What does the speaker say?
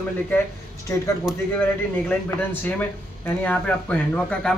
में लेके आए स्ट्रेट कट कुर्ती की variety, neckline pattern same है, यानी यहाँ पे आपको हैंडवर्क का काम।